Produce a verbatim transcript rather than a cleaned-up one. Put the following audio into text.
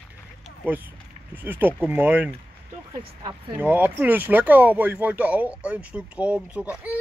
Was? Das ist doch gemein. Du kriegst Apfel. Ja, Apfel ist lecker, aber ich wollte auch ein Stück Traubenzucker.